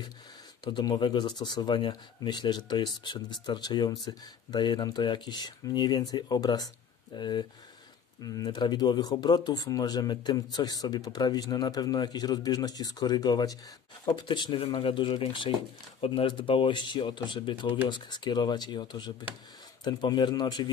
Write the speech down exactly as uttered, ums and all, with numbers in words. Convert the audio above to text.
Do domowego zastosowania myślę, że to jest sprzęt wystarczający. Daje nam to jakiś mniej więcej obraz yy, prawidłowych obrotów. Możemy tym coś sobie poprawić, no na pewno jakieś rozbieżności skorygować. Optyczny wymaga dużo większej od nas dbałości o to, żeby tą wiązkę skierować i o to, żeby ten pomiar, no oczywiście.